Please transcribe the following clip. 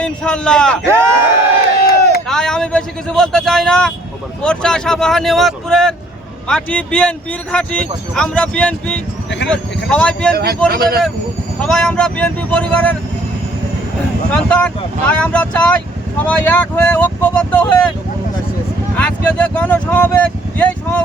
ইনশাল্লাহ। তাই আমি বেশি কিছু বলতে চাই না। পোরশা সাপাহার নিয়ামতপুরের মাটি বিএনপির ঘাঁটি। আমরা বিএনপি, সবাই বিএনপি পরিবারের, সবাই আমরা বিএনপি পরিবারের সন্তান। তাই আমরা চাই সবাই এক হয়ে ঐক্যবদ্ধ হয়ে আজকে যে গণসমাবেশ, এই।